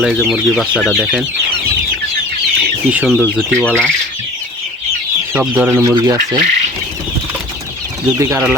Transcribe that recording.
এই যে মুরগির বাচ্চাটা দেখেন কি সুন্দর জুটিওয়ালা, সব ধরনের মুরগি আছে। যদি কারো।